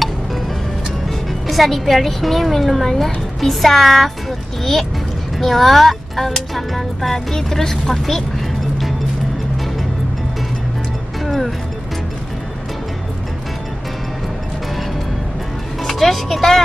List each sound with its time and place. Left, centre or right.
1.5 s speech: centre
5.4 s speech: centre
11.2 s speech: centre
15.8 s speech: centre